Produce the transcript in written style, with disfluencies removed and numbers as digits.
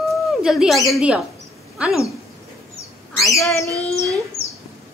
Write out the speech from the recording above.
जल्दी आओ, जल्दी आओ। अनु, आ जा नी।